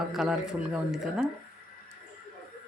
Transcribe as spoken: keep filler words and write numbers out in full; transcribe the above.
కలర్ఫుల్గా ఉంది కదా.